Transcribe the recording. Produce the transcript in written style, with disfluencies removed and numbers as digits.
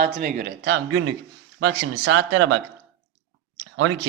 Saatine göre. Tamam, günlük. Bak şimdi saatlere bak. 12.